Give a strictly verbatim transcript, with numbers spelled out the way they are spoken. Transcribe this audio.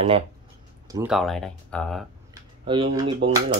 Anh em chỉnh còn lại đây. Ở hơi bị bung cái.